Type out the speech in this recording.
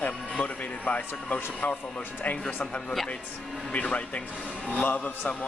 am motivated by certain emotion, powerful emotions. Anger sometimes motivates me to write things. Love of someone.